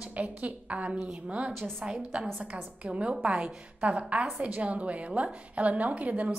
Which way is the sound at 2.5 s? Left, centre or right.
Right.